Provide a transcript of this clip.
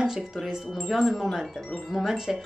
Który jest umówionym momentem lub w momencie,